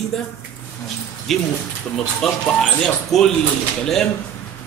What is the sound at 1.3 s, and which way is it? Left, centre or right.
A man's voice, centre.